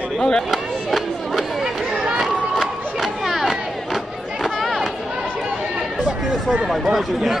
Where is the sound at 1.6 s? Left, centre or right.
Right.